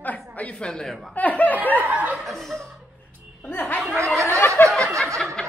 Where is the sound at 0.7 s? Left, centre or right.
Centre.